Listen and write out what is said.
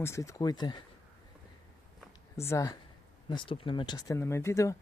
Слідкуйте за наступними частинами відео.